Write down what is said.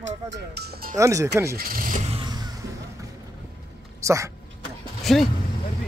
أنا جايك أنا جايك. صح. شنو؟